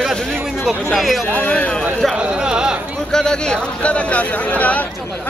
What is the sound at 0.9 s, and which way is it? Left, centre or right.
Speech, centre.